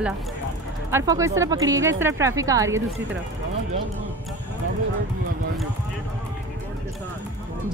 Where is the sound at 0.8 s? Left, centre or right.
Centre.